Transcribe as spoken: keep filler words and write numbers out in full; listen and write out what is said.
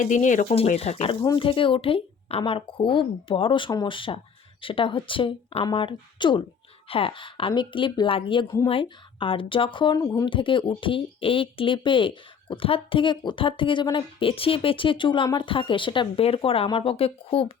দিনই এরকম হয়ে থাকে। আর ঘুম থেকে উঠেই আমার খুব বড় সমস্যা, সেটা হচ্ছে আমার চুল। হ্যাঁ, আমি ক্লিপ লাগিয়ে ঘুমাই, আর যখন ঘুম থেকে উঠি এই ক্লিপে কোথার থেকে কোথার থেকে যে মানে পেঁচিয়ে পেঁচিয়ে চুল আমার থাকে, সেটা বের করা আমার পক্ষে খুব।